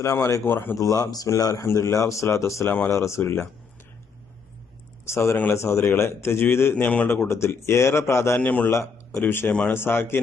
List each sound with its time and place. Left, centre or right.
0.0 s speech: left
0.4 s speech: left
0.8 s speech: left
1.6 s speech: left
2.6 s a man's voice: left
2.9 s speech: left
5.0 s speech: left
6.7 s a man's voice: centre
7.3 s speech: left
8.4 s a man's voice: centre
8.7 s speech: left